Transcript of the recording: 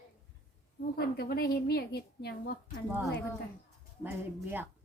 น้องเพิ่นก็บ่ได้เฮ็ดเวียกเฮ็ดหยังบ่อันเอื้อยเพิ่นก็ ไม่เฮ็ดเวียก.